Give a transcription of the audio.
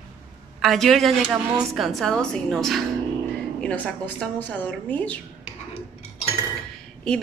Ayer ya llegamos cansados y nos acostamos a dormir. Y